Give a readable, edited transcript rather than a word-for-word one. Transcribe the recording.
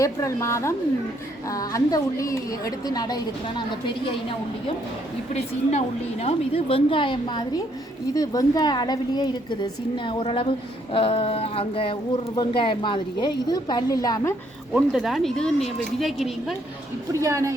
April மாதம் அந்த உள்ளி எடுத்து நட இருக்கிறேன். அந்த பெரிய இன உள்ளியும் இப்படி சின்ன உள்ளி இனம். இது வெங்காயம் மாதிரி, இது வெங்காய அளவிலேயே இருக்குது. சின்ன ஓரளவு அங்கே ஊர் வெங்காயம் மாதிரியே. இது பல் இல்லாமல் ஒன்று தான். இது விதைக்கிறீங்கள் இப்படியான.